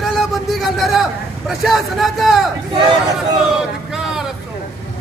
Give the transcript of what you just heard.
बंदी घालणाऱ्या प्रशासनाचा.